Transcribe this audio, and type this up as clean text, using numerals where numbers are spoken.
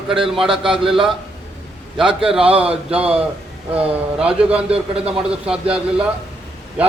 ಕಡೆಯಲ್ಲಿ ಮಾಡೋಕ್ಕಾಗಲಿಲ್ಲ? ಯಾಕೆ ರಾಜೀವ್ ಗಾಂಧಿ ಅವ್ರ ಕಡೆಯಿಂದ ಮಾಡೋದಕ್ಕೆ ಸಾಧ್ಯ ಆಗಲಿಲ್ಲ? ಯಾಕೆ?